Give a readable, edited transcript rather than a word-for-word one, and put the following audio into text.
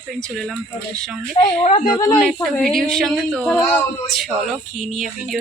আমি চলে এলাম তোমাদের সঙ্গে নতুন একটা ভিডিওর সঙ্গে। তো চলো, কী নিয়ে ভিডিও।